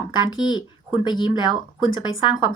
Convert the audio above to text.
ของการที่คุณไปยิ้มแล้ว คุณจะไปสร้างความ